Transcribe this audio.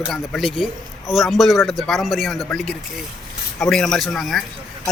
அந்த பள்ளிக்கு ஒரு 50 வருடத்து பாரம்பரியம் அந்த பள்ளிக்கு இருக்குது அப்படிங்கிற மாதிரி சொன்னாங்க.